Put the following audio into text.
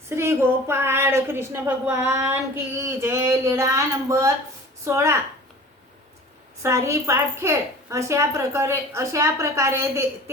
श्री गोपाळ कृष्ण भगवान की जय. लीळा नंबर 16, सारी पाटखेळ. अशा प्रकारे.